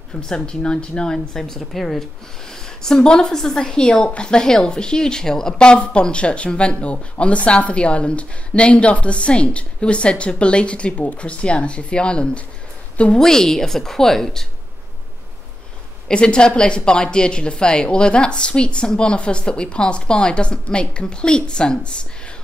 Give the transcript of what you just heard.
From 1799, same sort of period. St Boniface is the hill, a huge hill, above Bonchurch and Ventnor, on the south of the island, named after the saint who was said to have belatedly brought Christianity to the island. The we of the quote is interpolated by Deirdre Le Fay, although that sweet St Boniface that we passed by doesn't make complete sense.